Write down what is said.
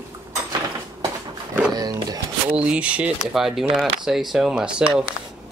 And holy shit, if I do not say so myself,